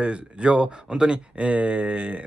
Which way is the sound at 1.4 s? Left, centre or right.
Right.